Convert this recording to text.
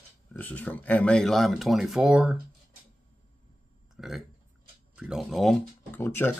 This is from M.A. Lyman 24. Hey, if you don't know him, go check